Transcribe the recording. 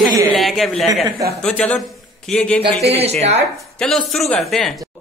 Black है, black है। तो चलो ये गेम खेल के देखते हैं। स्टार्ट। चलो शुरू करते हैं।